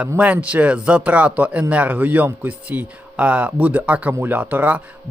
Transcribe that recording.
Менше затрата енергойомкості буде акумулятора.